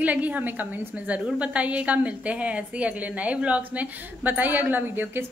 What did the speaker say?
लगी हमें कमेंट्स में ज़रूर बताइएगा। मिलते हैं ऐसे ही अगले नए व्लॉग्स में। बताइए अगला वीडियो किस।